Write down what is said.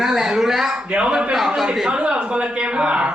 นั่นแหละรู้แล้ว เดี๋ยวมันเป็นลิขสิทธิ์เขาหรือเปล่าคนละเกมหรือเปล่า